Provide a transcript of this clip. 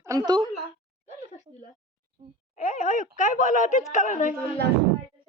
आणि तू? ए, अय, काय बोलावं तेच कळलं नाही.